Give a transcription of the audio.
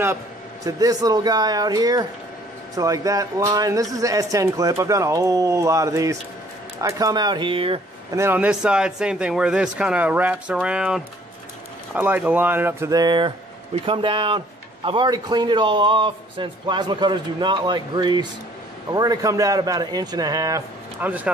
Up to this little guy out here, to like that line. This is an S10 clip. I've done a whole lot of these. I come out here, and then on this side, same thing where this kind of wraps around. I like to line it up to there. We come down. I've already cleaned it all off since plasma cutters do not like grease. And we're gonna come down about 1.5 inches. I'm just kind